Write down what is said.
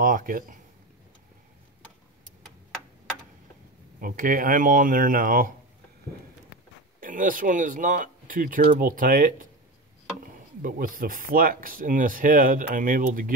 Lock it. Okay, I'm on there now. And this one is not too terrible tight, but with the flex in this head, I'm able to get